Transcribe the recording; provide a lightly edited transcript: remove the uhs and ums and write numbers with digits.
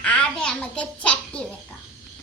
ആദ്യം നമുക്ക് ചട്ടി വെക്കാം.